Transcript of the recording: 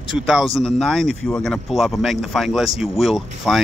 2009. If you are going to pull up a magnifying glass, you will find.